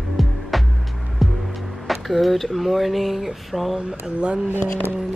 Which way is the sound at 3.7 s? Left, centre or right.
Right.